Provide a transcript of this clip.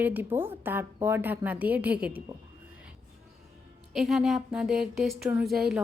দিব, তারপর ঢাকনা দিয়ে ঢেকে দিব। এখানে আপনাদের টেস্ট অনুযায়ী।